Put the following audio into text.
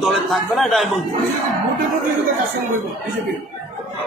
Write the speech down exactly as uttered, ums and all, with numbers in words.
দলের থাকবে না, এটা আমি বলতে পারি। ভোটের প্রতিযোগিতা কার সঙ্গে হইব বিজেপি?